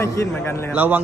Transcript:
ไม่คิดเหมือนกันเลยครับ เราวาง